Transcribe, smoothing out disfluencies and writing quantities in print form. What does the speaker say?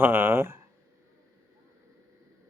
Heeh.